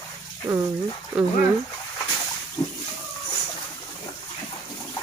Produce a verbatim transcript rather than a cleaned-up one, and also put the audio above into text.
อืมอือหือ